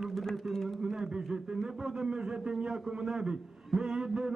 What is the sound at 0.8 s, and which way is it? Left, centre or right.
A man's voice, right.